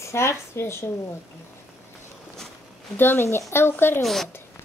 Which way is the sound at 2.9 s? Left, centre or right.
Left.